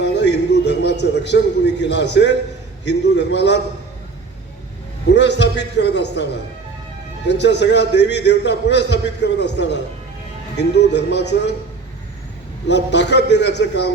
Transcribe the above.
हिंदू धर्माचं रक्षण कुणी केलं असेल, हिंदू धर्माला पुनर्स्थापित करत असताना, त्यांच्या सगळ्या देवी देवता पुनर्स्थापित करत असताना हिंदू धर्माचं ला ताकद देण्याचं काम.